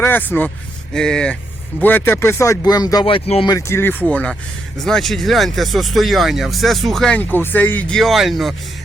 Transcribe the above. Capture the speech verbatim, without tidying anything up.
Інтересно, е, будете писати, будемо давати номер телефона. Значить, гляньте состояние, все сухенько, все ідеально.